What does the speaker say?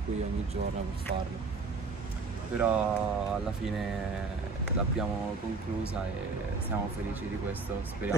Qui ogni giorno per farlo. Però alla fine l'abbiamo conclusa e siamo felici di questo, speriamo.